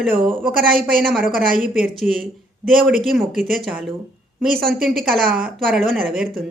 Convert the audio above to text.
ఒక రాయి పైన మరొక రాయి పేర్చి దేవుడికి మొక్కితే చాలు, మీ సొంతింటి కల త్వరలో నెరవేరుతుంది.